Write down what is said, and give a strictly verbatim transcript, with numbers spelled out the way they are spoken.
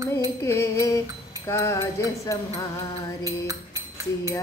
के काज सम्हारे। सिया।